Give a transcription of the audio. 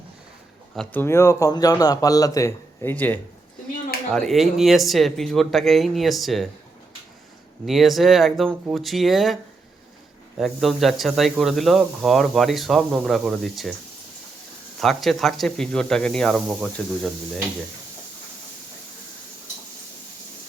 আর তুমিও কম যাও না পাল্লাতে। এই যে, আর এই নিয়ে এসছে পিচবোর্ডটাকে, এই নিয়ে এসছে, নিয়ে এসে একদম কুচিয়ে একদম যাচ্ছা তাই করে দিল, ঘর বাড়ি সব নোংরা করে দিচ্ছে। থাকছে থাকছে পিচবোর্ডটাকে নিয়ে আরম্ভ করছে দুজন মিলে। এই যে।